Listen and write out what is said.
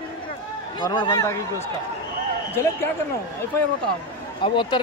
Government बंद आ गई कि उसका जलत क्या करना हो, FIR होता अब। उत्तर।